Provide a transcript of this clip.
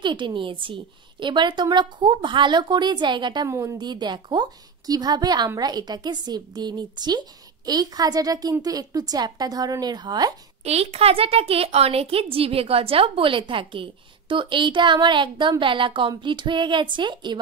কেটে নিয়েছি। এবারে তোমরা খুব ভালো করে জায়গাটা মন দিয়ে দেখো কিভাবে আমরা এটাকে শেপ দিয়ে নিচ্ছি। এই খাজাটা কিন্তু একটু চ্যাপ্টা ধরনের হয়। এই খাজাটাকে অনেকে জিভে গজাও বলে থাকে। তো এইটা আমার একদম বেলা কমপ্লিট হয়ে গেছে।